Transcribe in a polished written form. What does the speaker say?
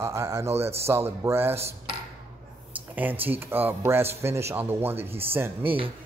I know that's solid brass, antique brass finish on the one that he sent me.